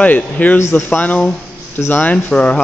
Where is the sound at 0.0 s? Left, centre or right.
Left.